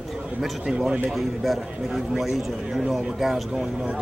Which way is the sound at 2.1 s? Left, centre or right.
Centre.